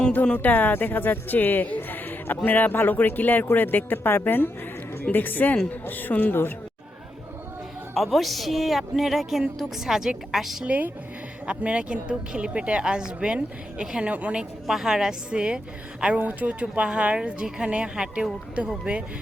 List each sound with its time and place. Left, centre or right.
0.3 s a woman's voice: left
7.9 s a woman's voice: centre
10.7 s a woman's voice: right
14.7 s a woman's voice: centre